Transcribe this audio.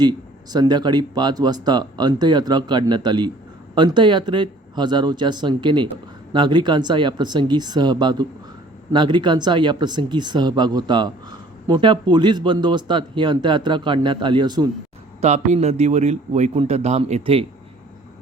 संध्याकाळी 5 वाजता अंत्ययात्रा काढण्यात आली. अंत्ययात्रेत हजारोच्या संख्येने नागरिकांचा या प्रसंगी सहभाग होता. मोठ्या पोलीस बंदोबस्तात ही अंत्ययात्रा काढण्यात आली असून तापी नदीवरील वैकुंठधाम येथे.